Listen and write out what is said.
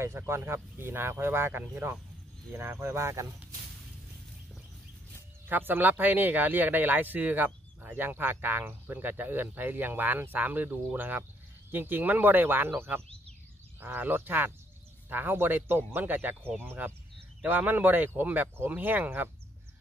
สะก่อนครับ ปีหน้าค่อยว่ากันพี่น้อง ปีหน้าค่อยว่ากัน ครับ สำหรับไผ่นี่ก็เรียกได้หลายชื่อครับ อย่างภาคกลางเพิ่นก็จะเอิ้นไผ่เลี้ยงหวานสามฤดูนะครับ จริงๆ มันบ่ได้หวานหรอกครับ รสชาติ ถ้าเฮาบ่ได้ต้มมันก็จะขมครับ แต่ว่ามันบ่ได้ขมแบบขมแฮงครับ